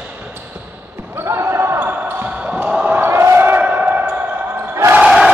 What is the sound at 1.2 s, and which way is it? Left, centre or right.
Basketball bounce, right.